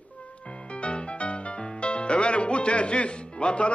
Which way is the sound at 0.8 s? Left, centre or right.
Left.